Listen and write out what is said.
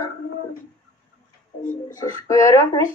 So square of.